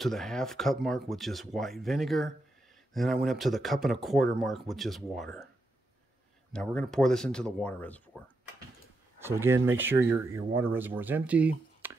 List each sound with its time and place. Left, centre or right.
0.0 s speech: centre
6.5 s speech: centre
9.2 s speech: centre